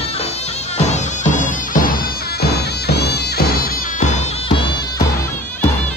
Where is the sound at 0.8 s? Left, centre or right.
Left.